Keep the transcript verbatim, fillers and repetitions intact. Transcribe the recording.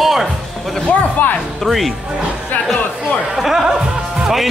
Four. Was it four or five? Three. That was four.